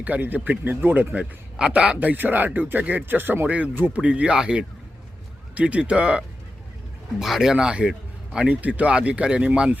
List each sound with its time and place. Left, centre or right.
0.0 s a man's voice: right
7.2 s speech: centre
7.5 s speech: centre
8.4 s speech: right